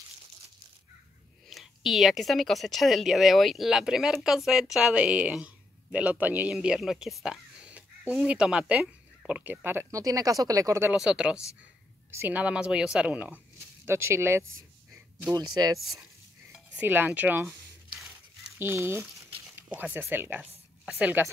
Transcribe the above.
Y aquí está mi cosecha del día de hoy. La primera cosecha del otoño y invierno. Aquí está. Un jitomate, porque no tiene caso que le corte los otros, si nada más voy a usar uno. Dos chiles dulces, cilantro y hojas de acelgas. Acelgas.